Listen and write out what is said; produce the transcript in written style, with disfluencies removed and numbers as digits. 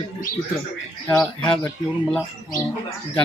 चित्र ह्या घटनेवरून मला.